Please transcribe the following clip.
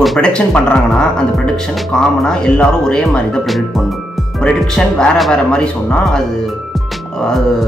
ஒரு ப்ரெடிக்ஷன் பண்ணுறாங்கன்னா அந்த ப்ரெடிக்ஷன் காமனாக எல்லாரும் ஒரே மாதிரி தான் ப்ரெடிக்ட் பண்ணணும். ப்ரெடிக்ஷன் வேறு வேறு மாதிரி சொன்னால் அது அது.